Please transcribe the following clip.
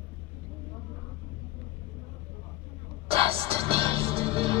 Destiny.